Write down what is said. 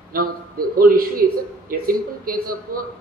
Now, the whole issue is a simple case of